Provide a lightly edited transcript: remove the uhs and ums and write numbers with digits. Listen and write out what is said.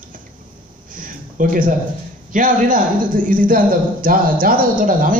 Okay sir, ஏன் அப்படின்னா இது இது அந்த ஜாதகத்தோட அந்த அமைப்பு.